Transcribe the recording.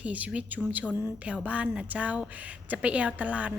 ถีชีวิตชุมชนแถวบ้านนะเจ้า จะไปแอ่วตลาด